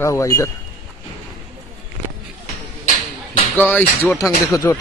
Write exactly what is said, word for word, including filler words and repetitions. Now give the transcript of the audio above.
हुआ इधर। गाइस जोरथांग देखो, जोर।